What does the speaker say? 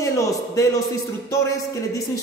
De los instructores que les dicen.